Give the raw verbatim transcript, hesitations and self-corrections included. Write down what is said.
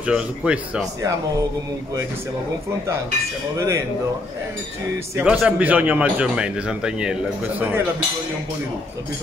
Su questo? Stiamo comunque, ci stiamo confrontando, stiamo vedendo. E ci stiamo Di cosa ha bisogno maggiormente Sant'Agnello in questo momento? Sant'Agnello ha bisogno un po' di tutto. Ha bisogno